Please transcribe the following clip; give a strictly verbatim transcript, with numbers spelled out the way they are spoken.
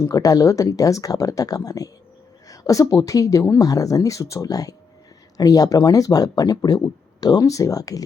संकट आलं तरी त्यास घाबरता कामा नये, असं पोथी देऊन महाराजांनी सुचवलं आहे. आणि याप्रमाणेच बाळप्पाने पुढे उत्तम सेवा केली.